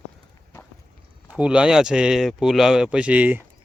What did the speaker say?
ફૂલ અહીંયા છે, ફૂલ આવે પછી.